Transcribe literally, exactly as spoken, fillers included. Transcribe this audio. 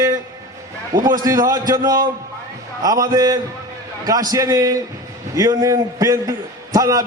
উপস্থিত হওয়ার জন্য আমাদের কাশিয়ানী ইউনিয়ন বিএনপি থানা।